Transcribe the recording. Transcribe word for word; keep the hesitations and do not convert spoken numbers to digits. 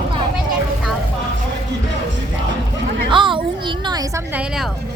ไม่แก้พี่สาว อ๋ออุ้งอิงหน่อยซ้ำใดแล้ว